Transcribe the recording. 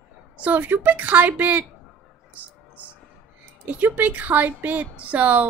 So if you pick high bit, so.